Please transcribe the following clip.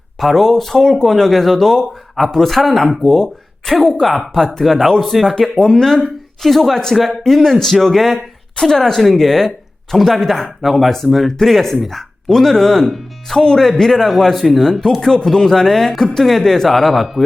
바로 서울권역에서도 앞으로 살아남고 최고가 아파트가 나올 수밖에 없는 희소가치가 있는 지역에 투자를 하시는 게 정답이다 라고 말씀을 드리겠습니다. 오늘은 서울의 미래라고 할 수 있는 도쿄 부동산의 급등에 대해서 알아봤고요.